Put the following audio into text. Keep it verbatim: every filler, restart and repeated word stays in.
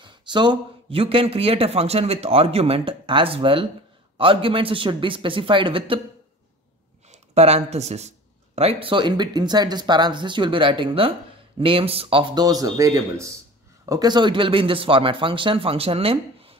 So you can create a function with argument as well. Arguments should be specified with parenthesis, right? So in bit inside this parenthesis, you will be writing the names of those variables. Okay, so it will be in this format: function, function name.